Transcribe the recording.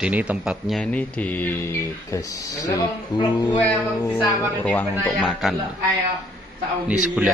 Ini tempatnya ini di gazebo ruang untuk makan. Ini sebelah.